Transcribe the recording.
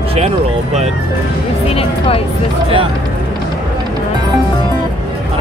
General, but we've seen it twice this trip. Yeah.